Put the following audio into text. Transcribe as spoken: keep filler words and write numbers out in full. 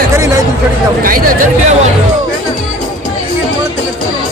કરી નાખી ચડી જાવ. કાયદેસર બેવાનું.